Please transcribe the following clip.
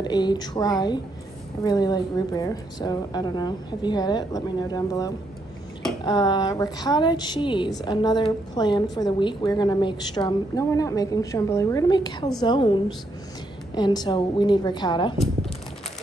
A try. I really like root beer, so I don't know. Have you had it? Let me know down below. Ricotta cheese, another plan for the week. We're gonna make no, we're not making stromboli. We're gonna make calzones. And so we need ricotta.